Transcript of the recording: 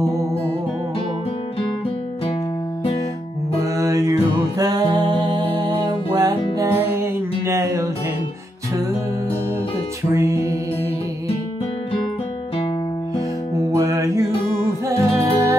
Were you there when they nailed him to the tree? Were you there?